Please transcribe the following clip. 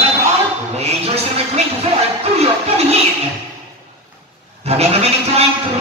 Out, jersey number 24, Kuyo coming in. Again, remaining time.